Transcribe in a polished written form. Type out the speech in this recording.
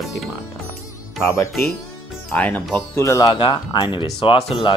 మాట. కాబట్టి ఆయన భక్తులలాగా, ఆయన విశ్వాసుల్లాగా.